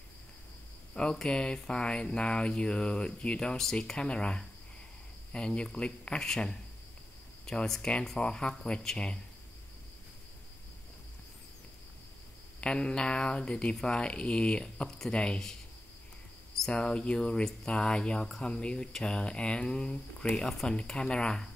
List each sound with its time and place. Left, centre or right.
0.9 s speech: centre
12.5 s speech: centre
16.5 s speech: centre